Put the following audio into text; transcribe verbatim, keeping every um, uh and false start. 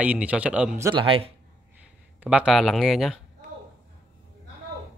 In thì cho chất âm rất là hay. Các bác lắng nghe nhé.